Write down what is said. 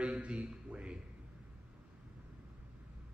Deep way.